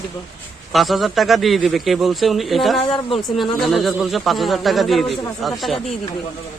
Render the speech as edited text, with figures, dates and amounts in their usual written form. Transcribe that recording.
5,000 টাকা দিয়ে দিবে। কে বলছে উনি এটা? ম্যানেজার বলছে। ম্যানেজার বলছে 5,000 টাকা দিয়ে দিবে। 5,000 টাকা দিয়ে দিবে।